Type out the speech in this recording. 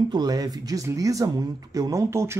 Leve, desliza muito. Eu não estou utilizando.